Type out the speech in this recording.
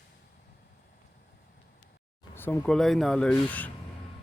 Są kolejne, ale już.